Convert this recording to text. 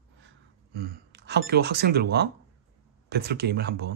학교 학생들과 배틀 게임을 한번.